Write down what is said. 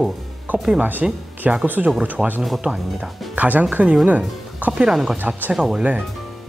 커피 맛이 기하급수적으로 좋아지는 것도 아닙니다. 가장 큰 이유는 커피라는 것 자체가 원래